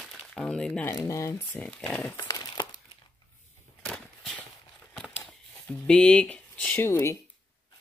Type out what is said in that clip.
Only 99 cents, guys. Big Chewy.